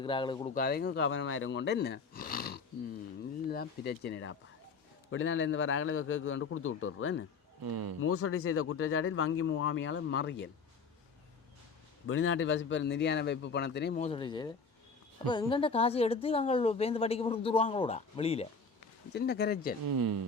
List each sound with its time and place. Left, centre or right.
0.0 s speech: centre; by 7.3 s left
7.6 s speech: right
8.0 s speech: left
12.0 s speech: left
19.8 s speech: right